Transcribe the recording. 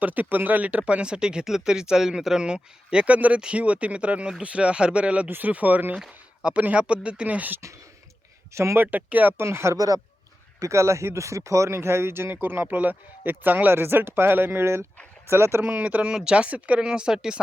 प्रति 15 लिटर पाण्यासाठी घेतलं तरी चालेल मित्रांनो. एकंदरीत ही होती मित्रांनो दुसऱ्या हरभऱ्याला दुसरी फवारणी. आपण ह्या पद्धतीने 100% आपण हरभरा पिकाला ही दुसरी फवारणी घ्यावी, जेणेकरून आपल्याला एक चांगला रिझल्ट पाहायला मिळेल. चला तर मग मित्रांनो, ज्या शेतकऱ्यांसाठी.